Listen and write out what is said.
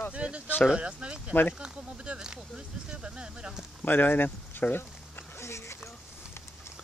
Du er nødt til Ser du? Som er veterinær Mari. Som kan komme og bedøve foten hvis du skal jobbe med det i morgen. Mari og Eirin, ser du?